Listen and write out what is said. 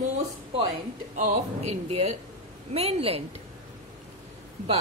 Most point of India mainland.